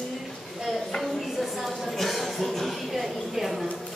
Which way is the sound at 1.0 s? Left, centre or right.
Centre.